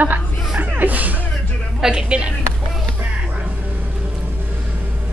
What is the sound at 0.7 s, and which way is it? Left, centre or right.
Music, right.